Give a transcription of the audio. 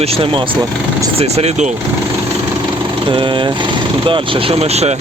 Масло. Це цей солідол. Далі, що ми ще?